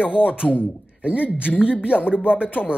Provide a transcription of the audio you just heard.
Hot o, ɛnyɛ gyimie bi a mode ba bɛtɔ.